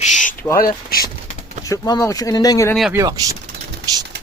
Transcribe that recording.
Şşt, bak hele. Şşt. Çıkmamak için elinden geleni yapıyor bak. Şşt. Şşt.